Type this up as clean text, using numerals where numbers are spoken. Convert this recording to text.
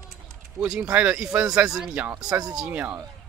我已经拍了1分30秒，30几秒了。